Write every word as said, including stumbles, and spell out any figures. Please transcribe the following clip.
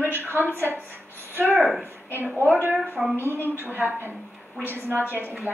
Which concepts serve in order for meaning to happen, which is not yet in